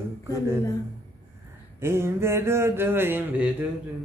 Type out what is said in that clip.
Kalala. Embe dodo, embe dodo.